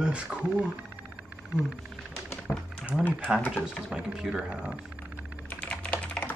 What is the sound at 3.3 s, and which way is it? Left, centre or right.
Speech, centre.